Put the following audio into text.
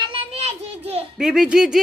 Bibi Gigi.